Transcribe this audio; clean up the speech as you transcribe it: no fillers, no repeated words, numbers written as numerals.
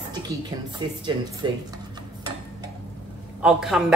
Sticky consistency. I'll come